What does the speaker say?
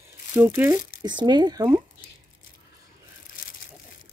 क्योंकि इसमें हम।